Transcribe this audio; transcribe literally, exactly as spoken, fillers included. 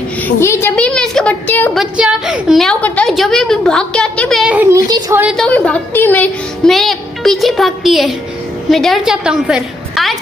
ये जब भी मैं इसके बच्चे बच्चा म्याऊं करता है, जब भी भाग के आती है, मैं नीचे छोड़ देता हूँ, मैं भागती, मैं मेरे पीछे भागती है, मैं डर जाता हूँ फिर। आज।